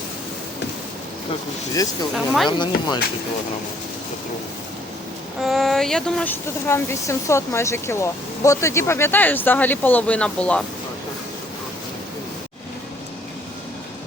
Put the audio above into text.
Как лучше, есть килограмм? Нормально? Наверное, не меньше килограмма. Попробуй. Я думаю, що тут грам 800, майже кіло. Бо тоді, пам'ятаєш, взагалі половина була. Так, сейчас.